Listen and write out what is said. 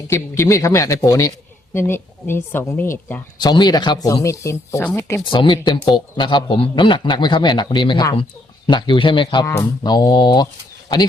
กี่มีดครับแม่ในโปนี้ นี่2 มีดจ้ะ 2 มีดนะครับผม 2 มีดเต็มโปะ 2 มีดเต็ม 2 มีดเต็มโปะนะครับผมน้ำหนักหนักไหมครับแม่หนักดีไหมครับผมหนักอยู่ใช่ไหมครับผมอ๋ออันนี้